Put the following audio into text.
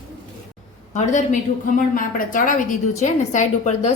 હળદર મીઠું ખમણમાં આપણે ચડાવી દીધું છે અને સાઈડ ઉપર 10.